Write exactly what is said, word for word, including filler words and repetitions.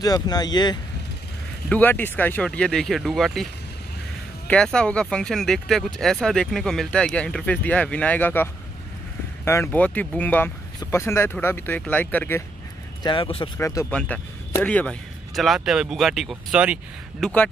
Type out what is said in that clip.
जो अपना ये Ducati sky shot, ये देखिए डुगाटी कैसा होगा फंक्शन, देखते हैं कुछ ऐसा देखने को मिलता है क्या। इंटरफेस दिया है विनायका का एंड बहुत ही बूम बाम। सो पसंद आए थोड़ा भी तो एक लाइक करके चैनल को सब्सक्राइब तो बनता है। चलिए भाई चलाते हैं भाई बुगाटी को, सॉरी डुकाटी।